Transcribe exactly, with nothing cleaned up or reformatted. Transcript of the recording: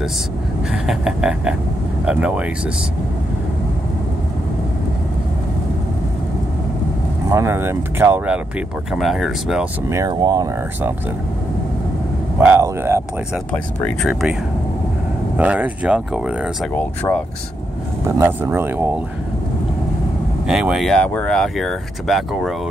An oasis. One of them Colorado people are coming out here to smell some marijuana or something. Wow, look at that place. That place is pretty trippy. Well, there is junk over there. It's like old trucks, but nothing really old. Anyway, yeah, we're out here, Tobacco Road.